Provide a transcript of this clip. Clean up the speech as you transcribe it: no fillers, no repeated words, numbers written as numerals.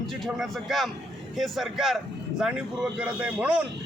उंची ठेवण्याचं काम हे सरकार जाणीवपूर्वक करत आहे. म्हणून.